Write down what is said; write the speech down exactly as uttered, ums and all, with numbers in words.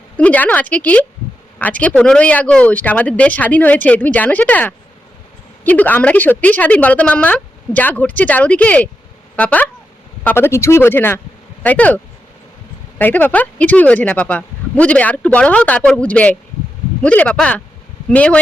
তুমি জানো আজকে কি? আজকে পনেরোই আগস্ট, আমাদের দেশ স্বাধীন হয়েছে, তুমি জানো সেটা? কিন্তু আমরা কি সত্যিই স্বাধীন বলো তো মাম্মা? যা ঘটছে চারোদিকে। পাপা, পাপা তো কিছুই বোঝে না, তাই তো? তাই তো পাপা, কিছুই বোঝে না পাপা। বুঝবে, আর একটু বড় হও তারপর বুঝবে, বুঝলে পাপা? মেয়ে হয়ে।